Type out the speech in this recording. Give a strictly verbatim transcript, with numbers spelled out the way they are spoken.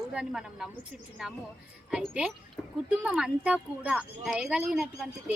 అని మనం నమ్ముచుంటున్నాము. అయితే కుటుంబం అంతా కూడా దయగలిగినటువంటి.